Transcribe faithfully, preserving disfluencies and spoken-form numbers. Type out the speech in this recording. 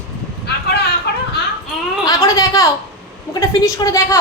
আ করো, আ করো, আ। আ করে দেখাও, মুখটা ফিনিশ করে দেখাও।